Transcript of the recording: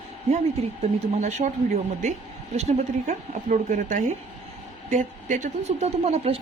या व्यतिरिक्त मी तुम्हाला शॉर्ट व्हिडिओमध्ये प्रश्नपत्रिका अपलोड करत आहे. त्याच्यातून सुद्धा तुम्हाला प्रश्न.